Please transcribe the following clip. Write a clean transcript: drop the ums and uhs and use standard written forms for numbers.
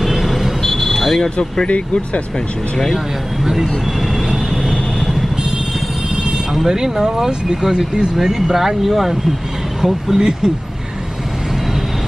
I think it's a pretty good suspensions, right? Yeah, very good. I'm very nervous because it is very brand new and hopefully.